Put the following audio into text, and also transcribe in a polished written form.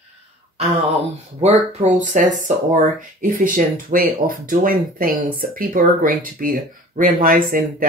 Work process or efficient way of doing things. People are going to be realizing that.